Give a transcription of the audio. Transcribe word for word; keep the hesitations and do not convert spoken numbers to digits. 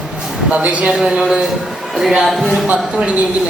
ഭവേഷ് ചേട്ടൻ എന്നോട് ഒരു രാത്രി ഒരു പത്ത് മണിക്ക് എനിക്ക്.